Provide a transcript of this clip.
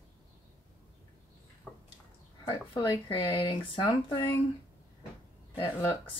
Hopefully creating something that looks